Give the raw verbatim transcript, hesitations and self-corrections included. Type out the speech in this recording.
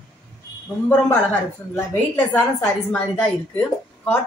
ரொம்ப ரொம்ப அழகா இருக்கு ஃப்ரெண்ட்ஸ். வெயிட்லெஸ்ஸான சாரீஸ் மாதிரி தான் இருக்கு. காட்டன்.